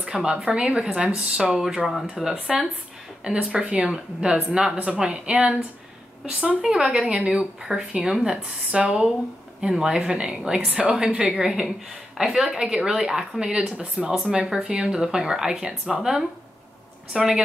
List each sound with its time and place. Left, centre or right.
0.0 s a woman's voice: centre
3.3 s a woman's voice: centre
6.2 s speech: centre
8.7 s a woman's voice: right; by 17.4 s centre